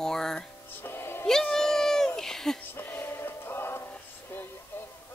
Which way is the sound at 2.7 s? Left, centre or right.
Left.